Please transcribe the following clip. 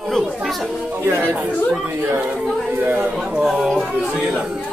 Look, bisa. Yeah, it's for the sailor.